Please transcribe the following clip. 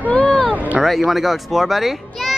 Cool. All right, you want to go explore, buddy? Yeah.